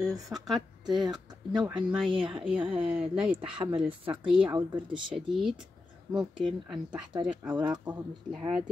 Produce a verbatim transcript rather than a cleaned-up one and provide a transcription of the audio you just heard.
فقط نوعا ما لا يتحمل الصقيع أو البرد الشديد، ممكن أن تحترق أوراقه مثل هذه.